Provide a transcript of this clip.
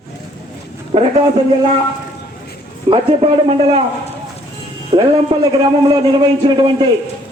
ప్రకాశం జిల్లా మద్దిపాడు మండలం వెల్లంపల్లి గ్రామంలో నిర్వహించినటువంటి